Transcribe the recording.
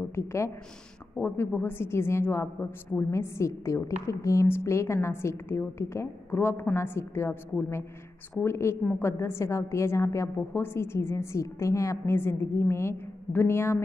ठीक है। और भी बहुत सी चीज़ें हैं जो आप स्कूल में सीखते हो, ठीक है। गेम्स प्ले करना सीखते हो, ठीक है। ग्रो अप होना सीखते हो आप स्कूल में। स्कूल एक मुक़द्दस जगह होती है जहाँ पे आप बहुत सी चीज़ें सीखते हैं अपनी ज़िंदगी में, दुनिया में।